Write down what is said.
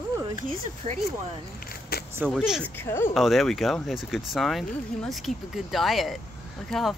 Ooh, he's a pretty one. So Look at his coat. Oh, there we go. There's a good sign. Ooh, he must keep a good diet. Look how